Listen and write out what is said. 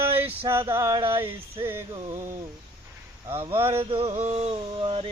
আইসা দাঁড়াইছে গো আমার দুয়ারে।